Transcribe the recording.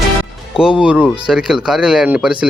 Kovur circle కార్యాలయాన్ని పరిశీలించారు.